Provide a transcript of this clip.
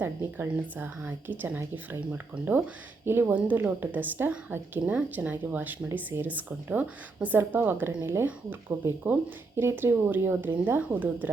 ತಡ್ನಿಕಾಳನ್ನು ಸಹ ಹಾಕಿ ಚೆನ್ನಾಗಿ ಫ್ರೈ ಮಾಡಿಕೊಂಡು ಇಲ್ಲಿ ಒಂದು ಲೋಟದಷ್ಟು ಅಕ್ಕಿನ ಚೆನ್ನಾಗಿ ವಾಶ್ ಮಾಡಿ ಸೇರಿಸ್ಕೊಂಡು ಒಂದು ಸ್ವಲ್ಪ ಒಗ್ಗರಣೆಲೆ ಹುರ್ಕೋಬೇಕು. ಈ ರೀತಿ ಹುರಿಯೋದ್ರಿಂದ ಉದುದ್ರ.